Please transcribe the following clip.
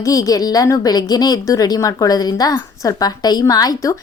ಈಗ ಎಲ್ಲನೂ ಬೆಳಗ್ಗೆನೇ ಎದ್ದು ರೆಡಿ ಮಾಡ್ಕೊಳ್ಳೋದ್ರಿಂದ ಸ್ವಲ್ಪ ಟೈಮ್ ಆಯಿತು.